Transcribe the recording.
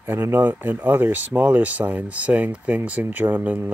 And other smaller signs saying things in German.